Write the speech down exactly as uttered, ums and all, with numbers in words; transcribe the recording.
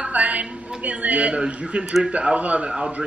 Fine. We'll get lit. Yeah, no, you can drink the alcohol and then I'll drink.